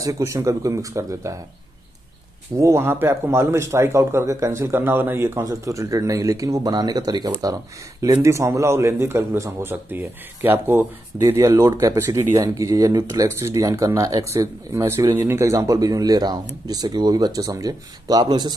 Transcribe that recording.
ऐसे क्वेश्चन कभी कोई मिक्स कर देता है, वो वहां पे आपको मालूम है स्ट्राइक आउट करके कैंसिल करना होगा ना, ये कॉन्सेप्ट तो रिलेटेड नहीं, लेकिन वो बनाने का तरीका बता रहा हूँ। लेंदी फार्मूला और लेंदी कैलकुलेशन हो सकती है कि आपको दे दिया load capacity design कीजिए या neutral axis design करना, एक्सिस, मैं सिविल इंजीनियरिंग का एग्जांपल भी ले रहा हूँ जिससे कि वो भी बच्चे समझे, तो आप लोग इसे।